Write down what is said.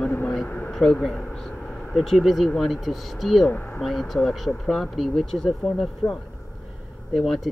One of my programs. They're too busy wanting to steal my intellectual property, which is a form of fraud. They want to